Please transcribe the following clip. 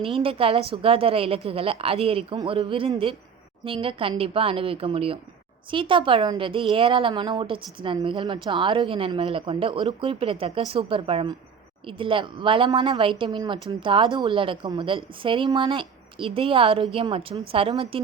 நீண்ட கால சுகாதார இலக்குகளை அதிகரிக்கும் ஒரு விருந்து நீங்கள் கண்டிப்பாக அனுபவிக்க முடியும். சீத்தாப்பழன்றது ஏராளமான ஊட்டச்சத்து நன்மைகள் மற்றும் ஆரோக்கிய நன்மைகளை கொண்ட ஒரு குறிப்பிடத்தக்க சூப்பர் பழம். இதில் வளமான வைட்டமின் மற்றும் தாது உள்ளடக்கம் முதல் செரிமான, இதய ஆரோக்கியம் மற்றும் சருமத்தின்.